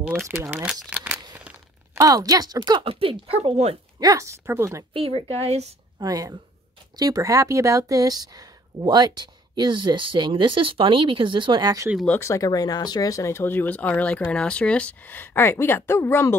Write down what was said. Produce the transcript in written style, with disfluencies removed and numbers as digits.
Let's be honest. Oh, yes, I got a big purple one. Yes, purple is my favorite, guys. I am super happy about this. What is this thing? This is funny because this one actually looks like a rhinoceros, and I told you it was R like rhinoceros. All right, we got the Rumble.